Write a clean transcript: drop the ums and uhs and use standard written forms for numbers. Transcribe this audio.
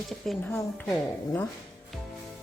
จะเป็นห้องโถงเนาะ